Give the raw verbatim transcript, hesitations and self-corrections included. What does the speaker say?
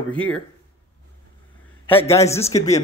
Over here. Heck, guys, this could be a